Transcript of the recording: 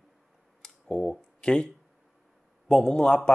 Ok? Bom, vamos lá.